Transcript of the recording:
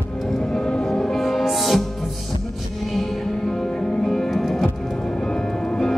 Supersymmetry.